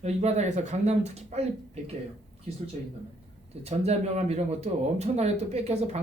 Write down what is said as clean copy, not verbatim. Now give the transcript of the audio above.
이 바닥에서 강남은 특히 빨리 뺏겨요. 기술적인 거는. 전자명함 이런 것도 엄청나게 또 뺏겨서.